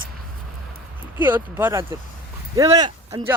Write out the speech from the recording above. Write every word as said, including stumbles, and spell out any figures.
이게 어디 봐라. 왜 앉아.